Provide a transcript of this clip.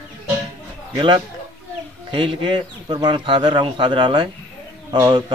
गेलक खेल के ऊपर बाद फादर रामू फादर आल और।